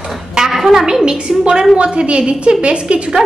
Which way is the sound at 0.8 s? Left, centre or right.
Centre.